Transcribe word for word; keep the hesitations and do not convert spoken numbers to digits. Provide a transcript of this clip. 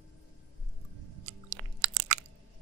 (no speech)